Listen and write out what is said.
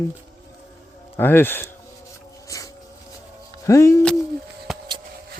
Ahish. Hei.